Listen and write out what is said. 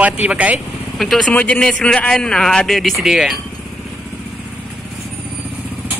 Hati pakai. Untuk semua jenis kenderaan ada disediakan.